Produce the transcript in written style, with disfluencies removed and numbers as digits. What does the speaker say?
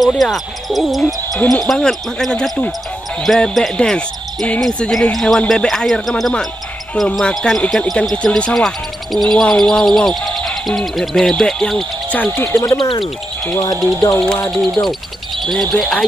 Dia. Gemuk banget, makanya jatuh. Bebek dance. Ini sejenis hewan bebek air, teman-teman. Pemakan ikan-ikan kecil di sawah. Wow, wow, wow. Bebek yang cantik, teman-teman. Wadidaw, wadidaw. Bebek air.